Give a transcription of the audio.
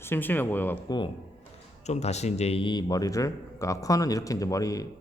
심심해 보여갖고 좀 다시 이제 이 머리를, 그러니까 아쿠아는 이렇게 이제 머리.